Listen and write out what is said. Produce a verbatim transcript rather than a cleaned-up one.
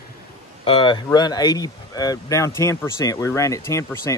Uh, run eighty, uh, down ten percent. We ran it ten percent.